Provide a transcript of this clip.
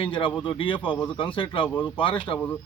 Ranger ಆಗ್ಬೋದು, DF ಆಗ್ಬೋದು, ಕನ್ಸಲ್ಟರ್ ಆಗ್ಬೋದು, ಫಾರೆಸ್ಟ್ ಆಗ್ಬೋದು.